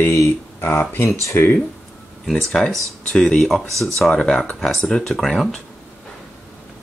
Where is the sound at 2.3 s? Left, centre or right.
Centre.